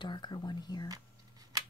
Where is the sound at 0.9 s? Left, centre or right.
Centre.